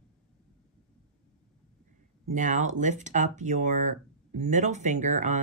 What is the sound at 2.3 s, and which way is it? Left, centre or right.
Speech, right.